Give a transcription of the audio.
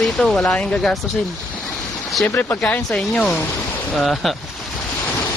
Rito, wala kayong gagastusin. Siyempre, pagkain sa inyo.